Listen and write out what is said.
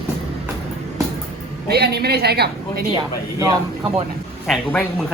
เฮ้ยอันนี้ไม่ได้ใช้กับไอ้นี่เหรอนอมข้างบนอ่ะ แขนกูแม่งมึง